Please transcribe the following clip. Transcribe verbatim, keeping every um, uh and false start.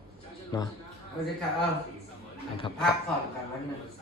เนาะ เอาสิค่ะเออ พัก พักผ่อนกันวันหนึ่ง